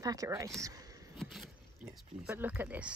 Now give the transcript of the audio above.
Packet rice. Yes, please. But look at this.